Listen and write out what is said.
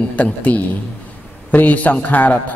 តឹងទីរីសង្ខារ។